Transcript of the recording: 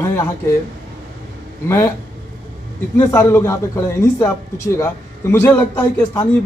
हैं यहाँ के, मैं इतने सारे लोग यहाँ पे खड़े हैं, इन्हीं से आप पूछिएगा कि मुझे लगता है कि स्थानीय।